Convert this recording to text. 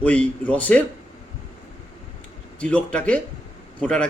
ওই রসের তিলকটাকে, ফোঁটাটাকে।